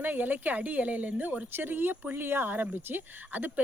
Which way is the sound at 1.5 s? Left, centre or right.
Right.